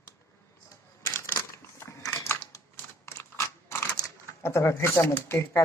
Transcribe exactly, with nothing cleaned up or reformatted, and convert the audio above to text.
आता बघा, ह्याच्यामध्ये तेल काढ.